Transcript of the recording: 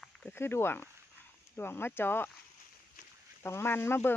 ก็คือด้วง ด้วงมาเจาะ ต้องหมั่นมาเบิ่ง